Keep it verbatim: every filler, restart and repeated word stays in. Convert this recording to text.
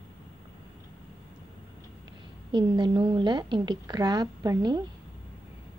இந்த நூலை இப்படி கிராப் பண்ணி.